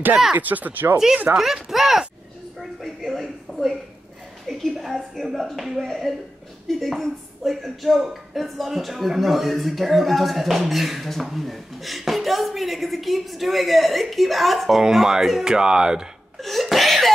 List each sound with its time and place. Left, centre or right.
0.4 s speech: right
1.4 s speech: centre
3.1 s a sound: centre
4.5 s speech: centre
6.1 s speech: centre
15.4 s speech: centre
16.3 s a sound: centre